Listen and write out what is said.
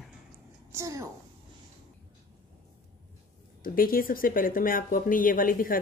चलो तो देखिए, सबसे पहले तो मैं आपको अपनी ये वाली दिखा।